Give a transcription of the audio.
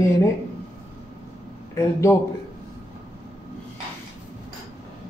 Viene el doble.